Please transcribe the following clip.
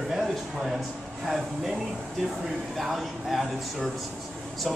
Advantage plans have many different value-added services. Some